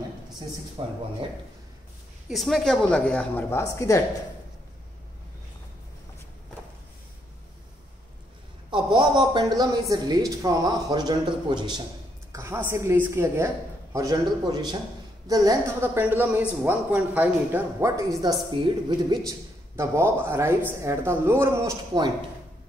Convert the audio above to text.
This is 6.18। इसमें क्या बोला गया हमारे पास कि that a bob of pendulum is released from a horizontal position. कहाँ से release किया गया? Horizontal position. The length of the pendulum is 1.5 meter. What is the speed with which the bob arrives at the lowermost point?